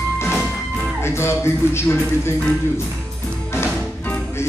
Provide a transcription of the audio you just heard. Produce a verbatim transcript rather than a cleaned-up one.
May God be with you in everything you do. May